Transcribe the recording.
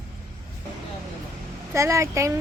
चला, टाइम.